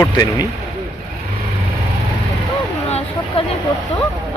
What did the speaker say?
করতেন উনি? তো সব কাজই করতো।